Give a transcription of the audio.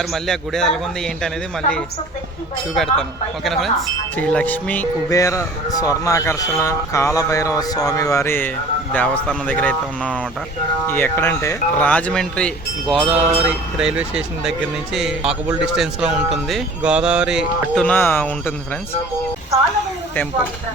మళ్ళీ ఆ గుడి ఎలాగుంది ఏంటి అనేది మళ్ళీ చూపెడతాను. ఓకేనా ఫ్రెండ్స్? శ్రీ లక్ష్మీ కుబేర స్వర్ణాకర్షణ కాలభైరవ స్వామి వారి దేవస్థానం దగ్గర అయితే ఉన్నాం అనమాట. ఇది ఎక్కడంటే రాజమండ్రి గోదావరి రైల్వే స్టేషన్ దగ్గర నుంచి వాకబుల్ డిస్టెన్స్ లో ఉంటుంది. గోదావరి పట్టున ఉంటుంది ఫ్రెండ్స్ టెంపుల్.